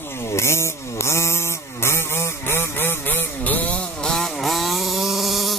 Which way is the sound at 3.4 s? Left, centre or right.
Left.